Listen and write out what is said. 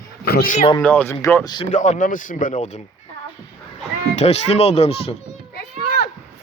Kaçmam lazım. Şimdi anlamışsın ben oldum. Teslim oldumsun. Teslim ol.